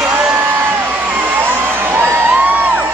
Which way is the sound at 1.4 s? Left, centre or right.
Right.